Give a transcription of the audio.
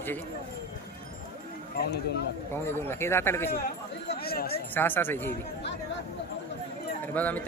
1.75 लाख. 1.75 लाख. हे दाताला कशी? सहा सहा. सहा आहे हे बी. तर बघा.